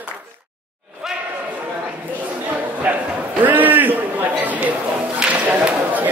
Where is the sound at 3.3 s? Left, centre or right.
Right.